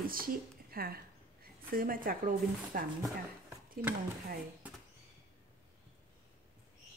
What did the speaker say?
ชิค่ะ ซื้อมาจากโรบินสันค่ะ ที่เมืองไทย